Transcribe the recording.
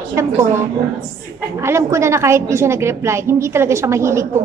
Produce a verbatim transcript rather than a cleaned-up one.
Alam ko, alam ko na na kahit di siya nag-reply, hindi talaga siya mahilig.